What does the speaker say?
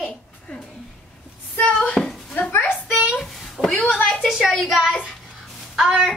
So the first thing we would like to show you guys are